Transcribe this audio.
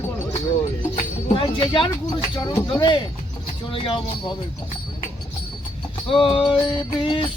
তাই যে যার গুরুর চরণ ধরে চলে যাও মন ভবের পর। ওই।